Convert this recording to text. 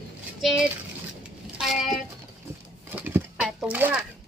เจ็ด แปด แปดตัว